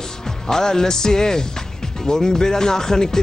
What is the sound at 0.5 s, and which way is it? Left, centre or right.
Speech, centre.